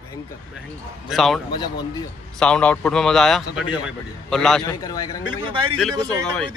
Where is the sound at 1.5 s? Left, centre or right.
Centre.